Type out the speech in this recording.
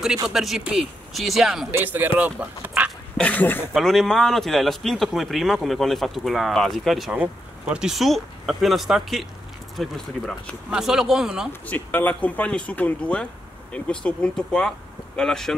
Grip per GP, ci siamo. Visto che roba. Ah. Pallone in mano, ti dai la spinta come prima, come quando hai fatto quella basica, diciamo. Porti su, appena stacchi, fai questo di braccio. Ma solo con uno? Sì, l'accompagni su con due e in questo punto qua la lasci.